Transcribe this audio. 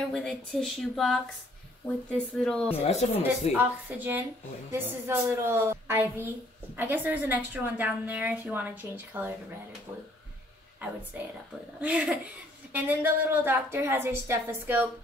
With a tissue box with this little No, that's on my sleeve. Oxygen. Wait, this is a little IV. I guess there's an extra one down there if you want to change color to red or blue. I would say it up blue though. And then the little doctor has her stethoscope.